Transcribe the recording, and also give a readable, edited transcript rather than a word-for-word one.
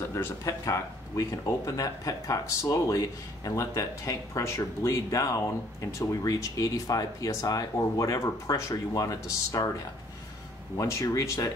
There's a petcock. We can open that petcock slowly and let that tank pressure bleed down until we reach 85 psi or whatever pressure you want it to start at. Once you reach that